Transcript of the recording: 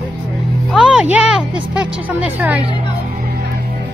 Oh yeah, there's pictures on this ride.